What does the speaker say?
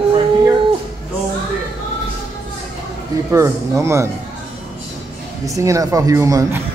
From here, down there. People, no man. You singing that for human.